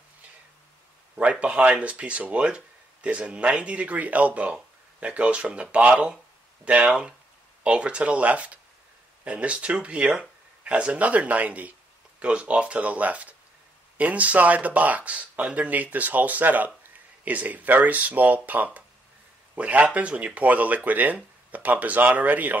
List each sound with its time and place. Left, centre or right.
1.1 s speech: right